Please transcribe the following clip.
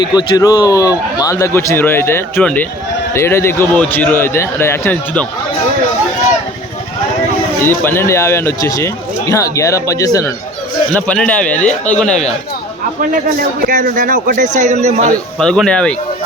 ఎక్కువ వచ్చిర్రు, మాల్ తక్కువ వచ్చింది ఈరోజు అయితే. చూడండి, రేట్ అయితే ఎక్కువ పోవచ్చు ఈరోజు అయితే. అదే యాక్షన్ అయితే చూద్దాం. ఇది 12.50 అండి వచ్చేసి. గ్యారా పనిచేస్తాను అన్న. 12.50 అది, 11.50. ఒకటే సైజ్ ఉంది. 11.50.